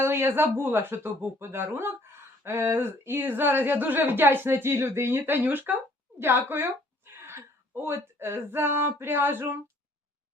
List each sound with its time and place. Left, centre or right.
0.0 s speech: right